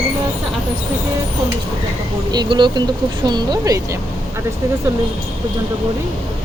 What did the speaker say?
এগুলো আছে 28 থেকে 40 পর্যন্ত বড়ি। এগুলো কিন্তু খুব সুন্দর, এই যে 28 থেকে 40 পর্যন্ত বড়ি।